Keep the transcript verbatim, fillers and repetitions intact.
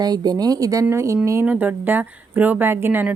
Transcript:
ಇದ್ದೇನೆ. ಇದನ್ನು ಇನ್ನೇನು ದೊಡ್ಡ ಗ್ರೋ ಬ್ಯಾಗ್ಗೆ ನಾನು.